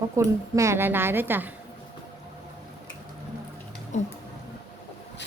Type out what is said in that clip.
พระคุณแม่หลายๆด้วยจ้ะ